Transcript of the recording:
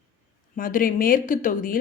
மதுரை மேற்கு தொகுதியில்.